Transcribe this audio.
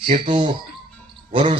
सेतू वरून.